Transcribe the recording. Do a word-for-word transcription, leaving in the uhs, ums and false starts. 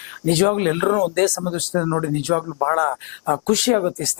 ನಿಜವಾಗ್ಲೂ ಎಲ್ಲರೂ ಒಂದೇ ಸಮದೃಷ್ಟಿಯಿಂದ ನೋಡಿ ನಿಜವಾಗ್ಲೂ ಬಹಳ ಆ, ಖುಷಿ ಆಗುತ್ತೆ. ಈ.